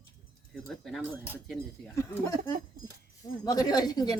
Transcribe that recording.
ถือเพิดไปน้ำรถให้เพิ่นเส้นเสือ บ่ก็เดี๋ยวฉันจะ